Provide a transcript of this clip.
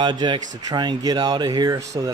Projects to try and get out of here so that